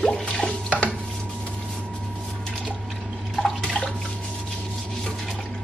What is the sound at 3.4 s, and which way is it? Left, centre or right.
Drip, centre.